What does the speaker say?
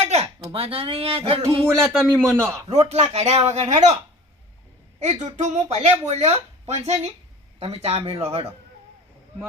ઉભા તો નહીં યાર. જુઠ્ઠું બોલ્યા તમે મને. રોટલા કાઢ્યા વગર હેડો. એ જુઠ્ઠું હું ભલે બોલ્યો, પણ છે ને તમે ચા મેલો, હેડો.